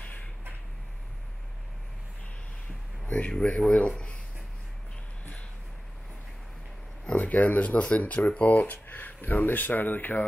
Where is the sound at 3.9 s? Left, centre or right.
Centre.